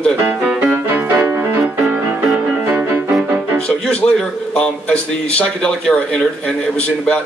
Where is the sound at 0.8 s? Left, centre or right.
Right.